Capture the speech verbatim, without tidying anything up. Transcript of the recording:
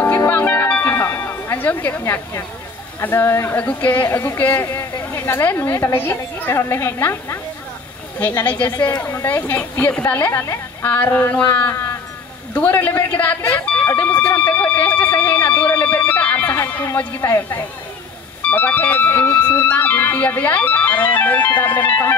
ᱩᱱᱠᱤᱱ ᱵᱟᱝ ᱠᱟᱱᱟ ᱩᱱᱠᱤᱱ ᱦᱚᱸ ᱟᱸᱡᱚᱢ ᱠᱮᱫ ᱛᱤᱧᱟ ᱠᱤᱱ। ᱟᱫᱚ ᱟᱹᱜᱩ ᱠᱮ ᱟᱹᱜᱩ ᱠᱮ ᱦᱮᱡ ᱱᱟᱞᱮ ᱱᱩᱭ ᱛᱟᱞᱮ ᱜᱮ ᱯᱮ ᱦᱚᱲ ᱞᱮ ᱦᱮᱡ ᱱᱟ ᱦᱮᱡ ᱱᱟᱞᱮ ᱡᱮᱭᱥᱮ ᱱᱚᱰᱮ ᱦᱮᱡ ᱛᱤᱭᱟᱹᱜ ᱠᱮᱫᱟᱞᱮ ᱟᱨ ᱱᱚᱣᱟ ᱫᱩᱣᱟᱹᱨ ᱨᱮ ᱞᱮᱵᱮᱫ ᱠᱮᱫᱟ ᱟᱛᱮ ᱟᱹᱰᱤ ᱢᱩᱥᱠᱤᱞ ᱦᱟᱱᱛᱮ ᱠᱷᱚᱡ ᱴᱮᱥ ᱴᱮᱥ ᱦᱮᱡ ᱮᱱᱟ ᱫᱩᱣᱟᱹᱨ ᱨᱮ ᱞᱮᱵᱮᱫ ᱠᱮᱫᱟ ᱟᱨ ᱥᱟᱦᱮᱫ ᱠᱚ ᱢᱚᱡᱽ ᱜᱮ ᱛᱟᱭᱚᱢ ᱛᱮ ᱵᱟᱵᱟ ᱴᱷᱮᱡ ᱫᱩᱲᱩᱵ ᱥᱩᱨ ᱱᱟ ᱵᱤᱱᱛᱤ ᱟᱫᱮᱭᱟᱭ ᱟᱨ ᱞᱟᱹᱭ ᱠᱮᱫᱟ ᱵᱚᱞᱮ ᱱᱚᱝᱠᱟ।